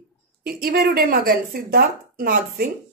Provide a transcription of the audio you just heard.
ഇവരുടെ മകൻ സിദ്ധാർത്ഥ് നാഥ് സിംഗ്.